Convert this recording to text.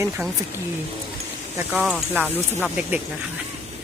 ล่นทั้งสกี แล้วก็ลาลูสำหรับเด็กๆนะคะ